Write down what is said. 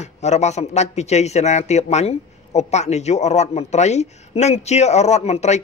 របស់សម្ដេចពិជ័យសេនាទៀបាញ់ ឧបនាយករដ្ឋមន្ត្រី និងជារដ្ឋមន្ត្រី។